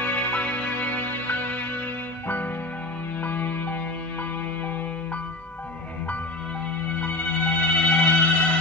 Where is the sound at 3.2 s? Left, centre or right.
Left.